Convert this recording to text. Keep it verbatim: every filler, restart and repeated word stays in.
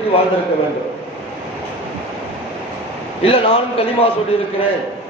வாழ்ந்திருக்க வேண்டும். இல்ல நானும் கலிமா சொல்லியிருக்கிறேன்.